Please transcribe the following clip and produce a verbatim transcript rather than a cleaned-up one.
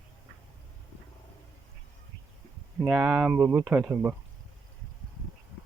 ને આ આંબો ગુથો થઈ ગયો.